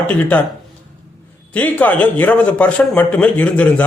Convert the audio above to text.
மாட்டிக்கிட்டார். தீக்காயம் 20% மட்டுமே இருந்திருந்தால்.